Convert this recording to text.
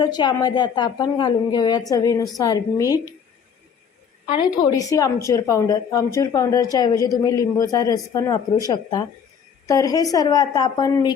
यामध्ये आता आपण घालून घेऊया चवीनुसार मीठ आणि थोडीशी आमचूर पावडर. आमचूर पावडरच्या ऐवजी तुम्ही लिंबूचा रस पण वापरू शकता. तर हे सर्व आता आपण मिक्स.